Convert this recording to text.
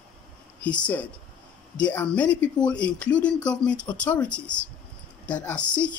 He said, "There are many people, including government authorities, that are sick.